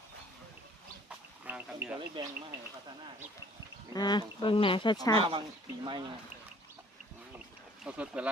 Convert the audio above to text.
งามครับเนี่ย ก็เลยแบ่งมาให้พัฒนาให้กัน เบิ่งแหน่ชัด มาบางปีใหม่ สดๆเปิด